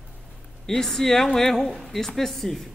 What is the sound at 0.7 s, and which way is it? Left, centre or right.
A woman's voice, centre.